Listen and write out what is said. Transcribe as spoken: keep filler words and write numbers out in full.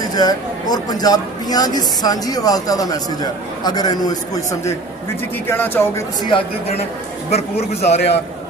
ہے اور پنجابیاں دی سانجھی والتا the message ہے، اگر ایہنوں اس کوئی سمجھے۔ ویر جی، کی کہنا چاہو گے تسیں؟ اج دے دن بھرپور گزاریا۔